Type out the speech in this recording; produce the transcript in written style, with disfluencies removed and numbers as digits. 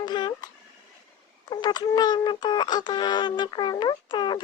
ভাত। তো প্রথমবারের মতো এটা রান্না করব। তো।